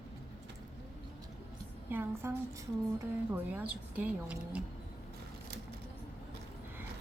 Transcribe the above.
양상추를 올려줄게요.